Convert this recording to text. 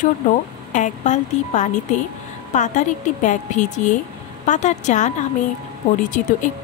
জন্য এক বালতি পানিতে পাতার একটি ব্যাগ ভিজিয়ে পাতার চা নামে পরিচিত।